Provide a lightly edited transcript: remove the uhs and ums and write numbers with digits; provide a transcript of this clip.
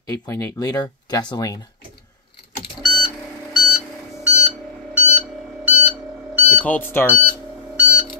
8.8 liter gasoline. The cold start.